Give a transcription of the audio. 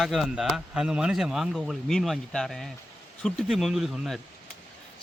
பார்க்க வந்தால் அந்த மனுஷன் வாங்க உங்களுக்கு மீன் வாங்கி தாரேன் சுட்டு திம்போன்னு சொல்லி சொன்னார்.